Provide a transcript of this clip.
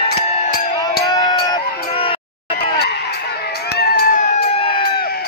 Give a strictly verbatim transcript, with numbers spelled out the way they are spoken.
Awas.